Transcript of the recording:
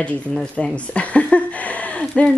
Veggies in those things. They're